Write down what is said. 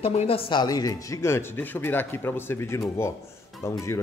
Tamanho da sala, hein, gente? Gigante. Deixa eu virar aqui pra você ver de novo, ó. Dá um giro.